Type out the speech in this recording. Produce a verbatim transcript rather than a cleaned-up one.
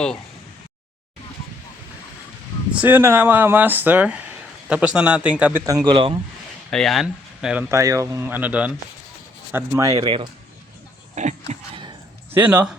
So yun na nga mga master. Tapos na natin kabit ang gulong. Ayan. Meron tayong ano doon, admirer. So yun no.